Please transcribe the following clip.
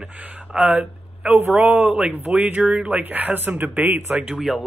Overall, like, Voyager, like, has some debates, like, do we